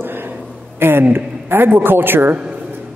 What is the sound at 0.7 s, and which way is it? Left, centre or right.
A woman's voice, right.